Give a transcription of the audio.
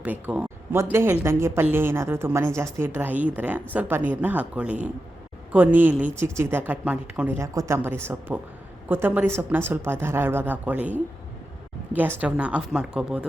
ಬೇಕು. ಮೊದಲೇ ಹೇಳ್ದಂಗೆ ಪಲ್ಯ ಏನಾದರೂ ತುಂಬಾ ಜಾಸ್ತಿ ಡ್ರೈ ಇದ್ದರೆ ಸ್ವಲ್ಪ ನೀರನ್ನ ಹಾಕ್ಕೊಳ್ಳಿ. ಕೊನೆಯಲ್ಲಿ ಚಿಕ್ಕ ಚಿಕ್ಕದಾಗಿ ಕಟ್ ಮಾಡಿ ಇಟ್ಕೊಂಡಿರೋ ಕೊತ್ತಂಬರಿ ಸೊಪ್ಪು, ಕೊತ್ತಂಬರಿ ಸೊಪ್ಪನ್ನ ಸ್ವಲ್ಪ ಧಾರಾಳವಾಗಿ ಹಾಕ್ಕೊಳ್ಳಿ. ಗ್ಯಾಸ್ ಸ್ಟವ್ನ ಆಫ್ ಮಾಡ್ಕೋಬೋದು.